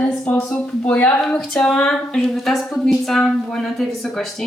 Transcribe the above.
Ten sposób, bo ja bym chciała, żeby ta spódnica była na tej wysokości.